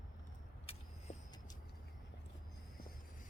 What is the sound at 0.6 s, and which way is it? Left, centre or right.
Vehicle, left.